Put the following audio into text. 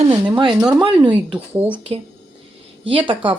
У мене немає нормальної духовки. Є така.